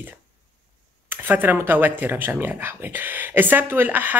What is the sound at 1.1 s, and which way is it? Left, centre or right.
Speech, right.